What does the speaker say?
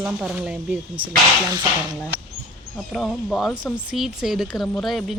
எல்லாம் பாருங்களேன் எப்படி இருக்குன்னு சொல்லி பிளான்ஸை பாருங்களேன். அப்புறம் பால்சம் சீட்ஸ் எடுக்கிற முறை எப்படின்னு.